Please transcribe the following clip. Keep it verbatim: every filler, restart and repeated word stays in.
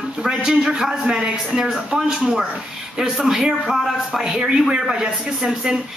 Red Ginger Cosmetics, and there's a bunch more. There's some hair products by Hair You Wear by Jessica Simpson.